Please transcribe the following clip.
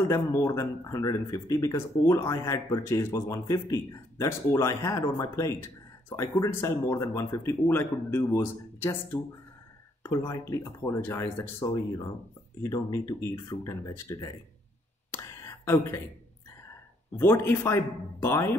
Them more than 150 because all I had purchased was 150. That's all I had on my plate. So I couldn't sell more than 150. All I could do was just to politely apologize that, sorry, you know, you don't need to eat fruit and veg today. Okay. What if I buy